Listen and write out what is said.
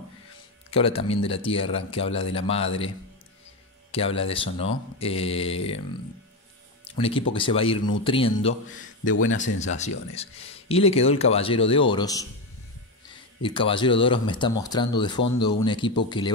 Que habla también de la tierra, que habla de la madre, que habla de eso, ¿no? Un equipo que se va a ir nutriendo de buenas sensaciones. Y le quedó el Caballero de Oros. El Caballero de Oros me está mostrando de fondo un equipo que le